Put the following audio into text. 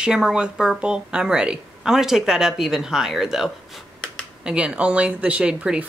Shimmer with purple. I'm ready. I want to take that up even higher though. Again, only the shade Pretty.